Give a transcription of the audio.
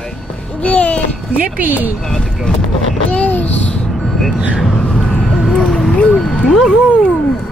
Yeah. Jippie. Yes. Woehoe.